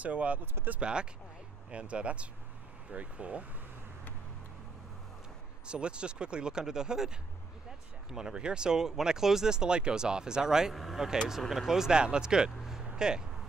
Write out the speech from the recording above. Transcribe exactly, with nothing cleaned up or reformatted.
So uh, let's put this back. All right. And uh, that's very cool. So let's just quickly look under the hood. You betcha. Come on over here. So when I close this, the light goes off. Is that right? Okay, so we're gonna close that. That's good. Okay.